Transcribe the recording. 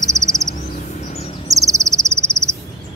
(no speech)